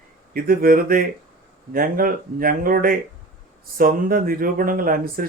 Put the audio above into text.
ഇത് വെറുതെ ഞങ്ങൾ ഞങ്ങളുടെ സ്വന്തം നിരൂപണങ്ങൾ അനുസരിച്ച്.